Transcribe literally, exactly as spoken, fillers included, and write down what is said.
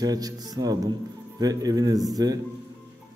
Çıktısını alın ve evinizde.